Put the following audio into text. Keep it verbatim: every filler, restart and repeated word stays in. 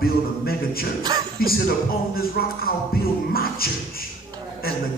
Build a mega church. He said, upon this rock I'll build my church, and the